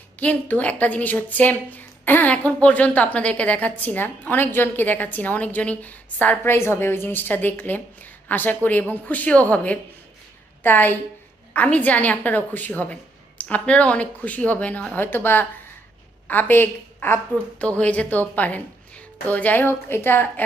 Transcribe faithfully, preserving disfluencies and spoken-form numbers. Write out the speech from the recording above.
কিন্তু একটা জিনিস হচ্ছে, এখন পর্যন্ত আপনাদেরকে দেখাচ্ছি না, অনেকজনকে দেখাচ্ছি না, অনেকজনই সারপ্রাইজ হবে ওই জিনিসটা দেখলে আশা করি, এবং খুশিও হবে। তাই আমি জানি আপনারাও খুশি হবেন, আপনারাও অনেক খুশি হবেন, হয়তো বা আবেগ আপ্লুত হয়ে যেতেও পারেন। তো যাই হোক, এটা।